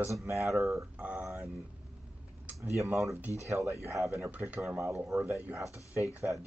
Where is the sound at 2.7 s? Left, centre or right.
Right.